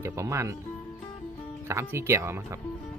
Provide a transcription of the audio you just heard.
จะประมาณ 3-4 แก้วมั้งครับ